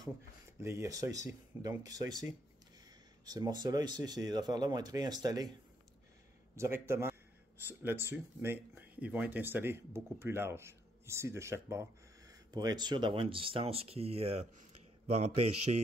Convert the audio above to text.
Ça ici. Donc, ça ici, ces morceaux-là ici, ces affaires-là vont être réinstallés directement là-dessus, mais ils vont être installés beaucoup plus larges, ici de chaque bord, pour être sûr d'avoir une distance qui va empêcher.